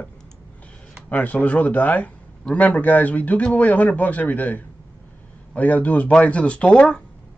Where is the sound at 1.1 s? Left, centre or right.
Centre.